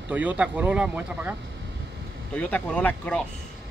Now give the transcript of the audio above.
Toyota Corolla, muestra para acá. Toyota Corolla Cross.